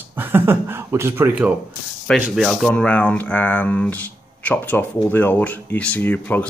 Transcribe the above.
Which is pretty cool. Basically, I've gone round and chopped off all the old ECU plugs.